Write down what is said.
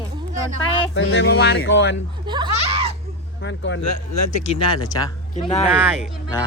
โดนไป ตั้งแต่เมื่อวานก่อน วานก่อน แล้วจะกินได้เหรอจ๊ะ กินได้ นะ